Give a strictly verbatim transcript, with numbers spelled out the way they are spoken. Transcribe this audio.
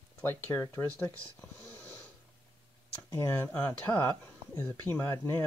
Flight characteristics. And on top is a P mod.